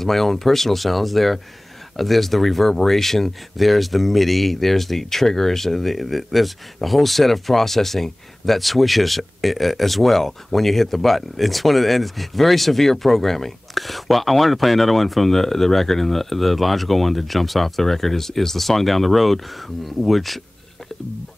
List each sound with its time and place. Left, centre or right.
0.0 s speech: centre